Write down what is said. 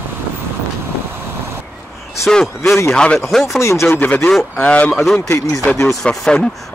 So there you have it. Hopefully you enjoyed the video. I don't take these videos for fun.